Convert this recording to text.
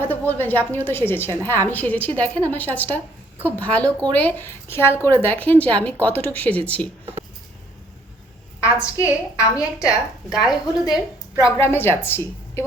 হয়তো বলবেন যে আপনিও তো সেজেছেন। হ্যাঁ, আমি সেজেছি। দেখেন আমার সাজটা খুব ভালো করে খেয়াল করে দেখেন যে আমি কতটুকু সেজেছি। আজকে আমি একটা গায়ে হলুদের প্রোগ্রামে যাচ্ছি।